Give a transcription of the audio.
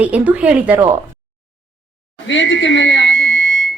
ಎಂದು ಹೇಳಿದರು. ವೇದಿಕೆ ಮೇಲೆ.